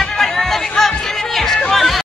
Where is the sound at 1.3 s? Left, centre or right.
Centre.